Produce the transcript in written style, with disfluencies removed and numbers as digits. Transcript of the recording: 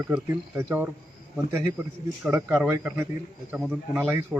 करतील त्याच्यावर कोणत्याही परिस्थितीत कडक कारवाई करण्यात येईल. याच्यामधून कुणालाही सोड.